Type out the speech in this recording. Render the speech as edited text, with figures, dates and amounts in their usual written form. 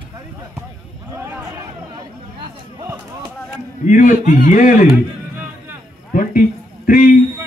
27 23.